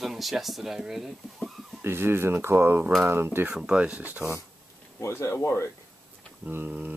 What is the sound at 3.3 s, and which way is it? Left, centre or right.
Speech, right.